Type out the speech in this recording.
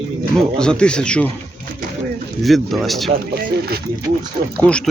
Ну, за 1000 віддасть. Коштує.